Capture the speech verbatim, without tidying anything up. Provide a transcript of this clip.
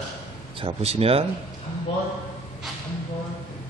자, 보시면 한 번, 한 번.